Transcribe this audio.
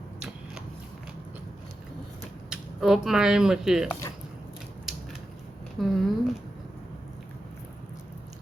อบใหม่เมื่อกี้